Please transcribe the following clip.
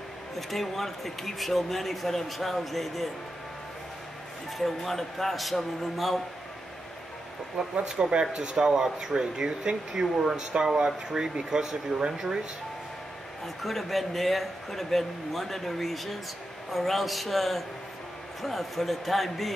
If they wanted to keep so many for themselves, they did. If they wanted to pass some of them out. Let's go back to Stalag 3. Do you think you were in Stalag 3 because of your injuries? I could have been there, could have been one of the reasons, or else for the time being.